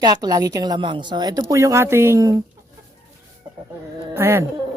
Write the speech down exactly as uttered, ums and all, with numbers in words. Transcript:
Kak, lagi kang lamang. So, ito po yung ating, ayan.